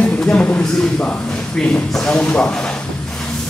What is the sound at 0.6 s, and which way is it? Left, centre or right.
Speech, centre.